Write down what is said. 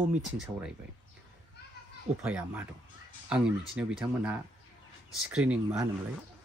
Meeting सावरायबाय, उफाया मा दं? आंनि मिथिनायाव बिथांमोनहा स्क्रिनिं मा होनोमोनलाय।